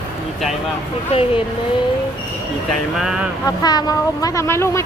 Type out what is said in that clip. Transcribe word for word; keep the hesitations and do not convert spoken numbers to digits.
ดีใจมาก ไม่เคยเห็นเลย ดีใจมาก เอาพามาอมไว้ทำไมลูกไม่